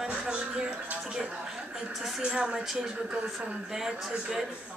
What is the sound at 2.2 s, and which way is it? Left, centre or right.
Speech, centre.